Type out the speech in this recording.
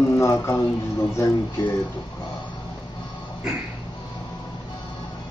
んな感じの前景とか。